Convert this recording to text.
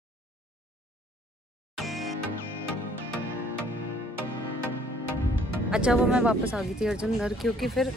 अच्छा वो मैं वापस आ गई थी अर्जुन घर, क्योंकि फिर।